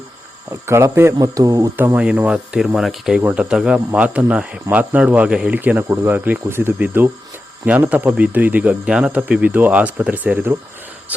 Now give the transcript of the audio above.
ಕಳಪೆ ಮತ್ತು ಉತ್ತಮ ಎನ್ನುವ ತೀರ್ಮಾನಕ್ಕೆ ಕೈಗೊಂಡಾಗ ಮಾತನಾಡುವಾಗ, ಹೇಳಿಕೆಯನ್ನು ಕೊಡುವಾಗಲೇ ಕುಸಿದು ಬಿದ್ದು, ಜ್ಞಾನತಪ್ಪ ಬಿದ್ದು, ಇದೀಗ ಜ್ಞಾನ ತಪ್ಪಿ ಬಿದ್ದು ಆಸ್ಪತ್ರೆ ಸೇರಿದರು.